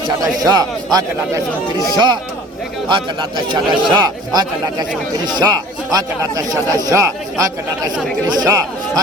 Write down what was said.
2700, 28, 2900, 28, 2800, 28, 2900, 28, 2800, 28, 2900।